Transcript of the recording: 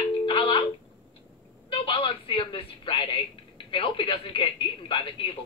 Hello? No, well, I'll see him this Friday. I hope he doesn't get eaten by the evil.